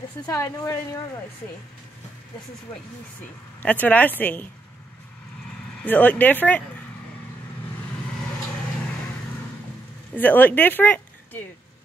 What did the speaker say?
This is how I know what I normally see. This is what you see. That's what I see. Does it look different? Does it look different? Dude.